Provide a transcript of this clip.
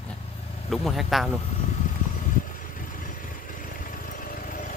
Đúng 1 hecta luôn.